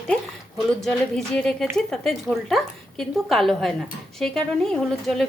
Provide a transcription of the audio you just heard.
হলুদ জলে ভিজিয়ে রেখেছি, তাতে ঝোলটা কিন্তু কালো হয় না, সেই কারণেই হলুদ জলে।